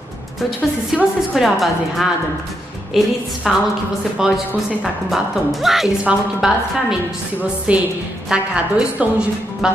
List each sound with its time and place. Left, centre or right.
0.9 s a woman's voice: centre